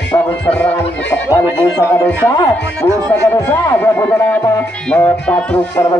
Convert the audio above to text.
Bangun serangan kembali Pusaka Desa, Pusaka Desa dia punya nama lepas rupa.